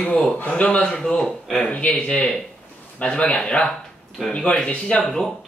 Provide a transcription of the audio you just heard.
그리고 동전마술도 네. 이게 이제 마지막이 아니라 네. 이걸 이제 시작으로.